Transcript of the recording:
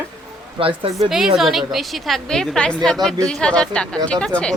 Price থাকবে 2000 space অনেক টাকা। বেশি থাকবে, প্রাইস থাকবে 2000 টাকা, ঠিক আছে?